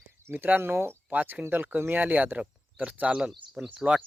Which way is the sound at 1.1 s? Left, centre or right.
Right.